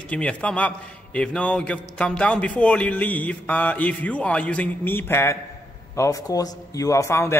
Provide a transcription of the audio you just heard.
Give me a thumb up. If no, give thumb down before you leave. If you are using MiPad, of course, you are found that